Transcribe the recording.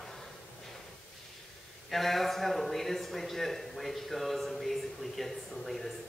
And I also have a latest widget, which goes and basically gets the latest